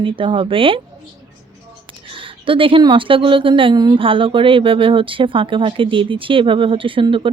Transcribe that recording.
নিতে হবে। তো দেখেন মশলাগুলো কিন্তু একদম ভালো করে এভাবে হচ্ছে ফাঁকে ফাঁকে দিয়ে দিচ্ছি। এভাবে হচ্ছে সুন্দর করে।